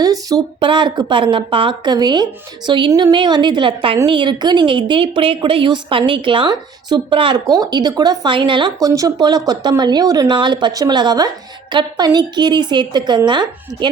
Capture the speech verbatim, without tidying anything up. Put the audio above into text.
சூப்பராக இருக்குது பாருங்கள் பார்க்கவே. ஸோ இன்னுமே வந்து இதில் தண்ணி இருக்குது. நீங்கள் இதே இப்படியே கூட யூஸ் பண்ணிக்கலாம், சூப்பராக இருக்கும். இது கூட ஃபைனலாக கொஞ்சம் போல் கொத்தமல்லியும் ஒரு நாலு பச்சை மிளகாவை கட் பண்ணி கீறி சேர்த்துக்கோங்க.